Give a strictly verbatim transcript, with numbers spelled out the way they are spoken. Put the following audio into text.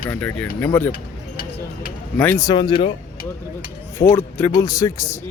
Contact చేయండి. Number చెప్పు. Nine seven zero four triple six.